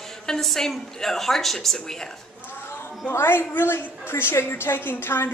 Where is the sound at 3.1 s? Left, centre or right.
Left.